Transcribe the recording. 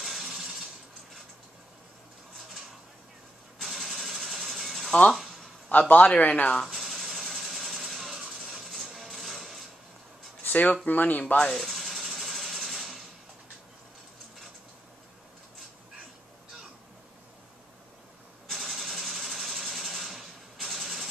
Huh? I bought it right now. Save up your money and buy it.